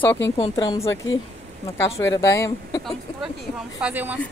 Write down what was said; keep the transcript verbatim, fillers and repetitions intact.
Só que encontramos aqui na Cachoeira da Ema. Estamos por aqui, vamos fazer umas